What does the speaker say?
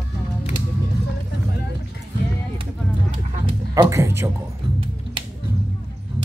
Ok, Choco.